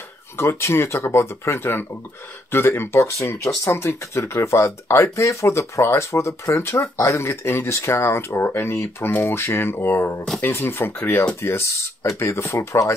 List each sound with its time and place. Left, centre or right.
0.4 s speech: left